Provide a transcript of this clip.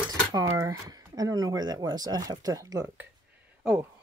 are, I don't know where that was. I have to look. Oh,